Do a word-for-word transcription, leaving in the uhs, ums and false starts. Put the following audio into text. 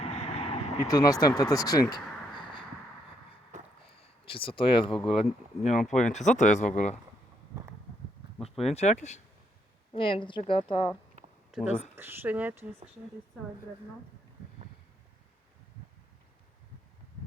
I tu następne te skrzynki. Czy co to jest w ogóle? Nie mam pojęcia. Co to jest w ogóle? Masz pojęcie jakieś? Nie wiem, do czego to. Czy Może- to skrzynie, czy nie skrzynie, to jest całe drewno.